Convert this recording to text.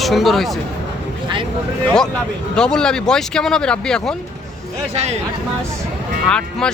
সুন্দর হয়েছে, ডবল লাভি। বয়স কেমন হবে রাব্বি এখন? 8 মাস।